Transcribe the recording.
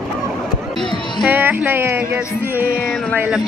حنايا جالسين والله الا.